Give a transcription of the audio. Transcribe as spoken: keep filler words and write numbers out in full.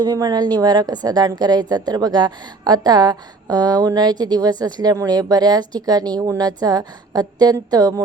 तुम्ही म्हणाल निवारा कसा दान करायचा, तर बघा आता उन्हाळ्याचे दिवस असल्यामुळे बऱ्याच ठिकाणी उन्हाचा अत्यंत.